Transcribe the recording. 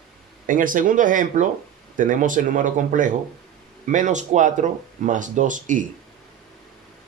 En el segundo ejemplo tenemos el número complejo menos 4 más 2i.